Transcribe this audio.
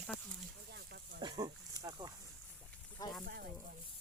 ปลาคอ สามตัว